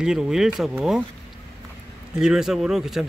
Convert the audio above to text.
1151 서보, 1151 서보로 교체하면.